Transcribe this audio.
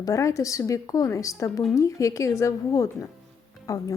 Вибирайте собі коней з табунів, яких завгодно, а в нього.